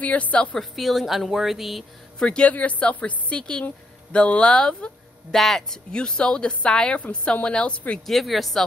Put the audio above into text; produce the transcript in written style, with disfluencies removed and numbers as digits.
Yourself for feeling unworthy. Forgive yourself for seeking the love that you so desire from someone else. Forgive yourself.